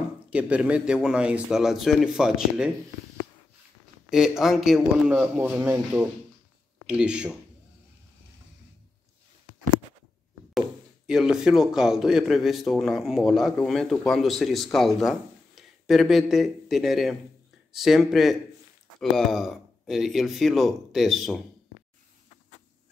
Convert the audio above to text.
che permette una installazione facile e anche un movimento liscio. Il filo caldo è previsto una mola che al momento quando si riscalda permette tenere sempre il filo teso.